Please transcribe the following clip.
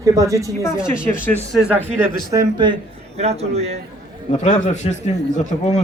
Chyba dzieci nie bawcie się wszyscy, za chwilę występy. Gratuluję. Naprawdę wszystkim za to pomoc.